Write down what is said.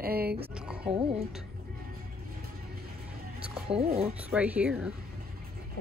Eggs. It's cold. It's cold right here.